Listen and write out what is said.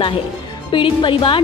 है। पीड़ित परिवार।